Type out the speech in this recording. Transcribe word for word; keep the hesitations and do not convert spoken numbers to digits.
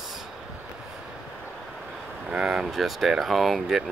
I'm just at home getting